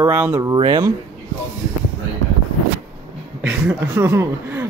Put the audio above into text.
Around the rim. You called your right.